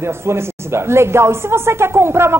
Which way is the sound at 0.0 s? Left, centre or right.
Right.